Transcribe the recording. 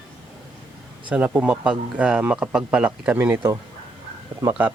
Sana po makapagpalaki kami nito at.